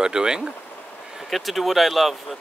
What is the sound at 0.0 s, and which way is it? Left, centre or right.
Speech, centre.